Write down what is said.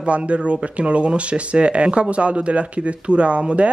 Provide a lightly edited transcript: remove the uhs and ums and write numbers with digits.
Van der Rohe, per chi non lo conoscesse, è un caposaldo dell'architettura moderna.